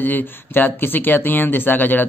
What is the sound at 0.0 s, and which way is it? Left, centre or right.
Speech, left.